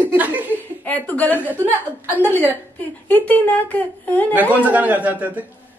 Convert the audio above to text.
ए तू गलत, तू ना अंदर ले जा इतना मैं कौन सा गाना गाता आते आते?